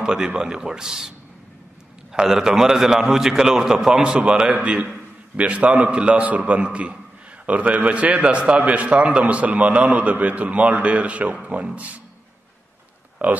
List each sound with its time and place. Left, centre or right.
0.0 s a man's voice: centre
2.1 s a man's voice: centre; by 12.0 s right
13.2 s speech: right